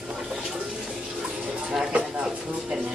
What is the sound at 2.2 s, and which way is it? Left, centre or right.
Speech, centre.